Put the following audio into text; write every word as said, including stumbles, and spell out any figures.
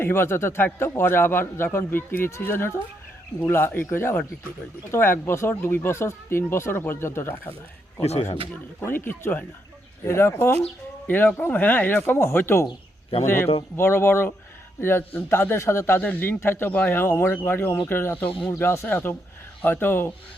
হেফাজতে থাকতো, পরে আবার যখন বিক্রির সিজন হতো গুলা এই করে আবার বিক্রি করে দিত। তো এক বছর, দুই বছর, তিন বছর পর্যন্ত রাখা যায়, কোনো কিছুই হয় না। অসুবিধা নেই, কোনো কিচ্ছু হয় না। এরকম এরকম হ্যাঁ, এরকম হতো। যে কেমন হতো? বড় বড় যে তাদের সাথে তাদের লিঙ্ক থাকতো, বা হ্যাঁ অমুক বাড়ি অমুকের এত মুরগা আছে, এত হয়তো।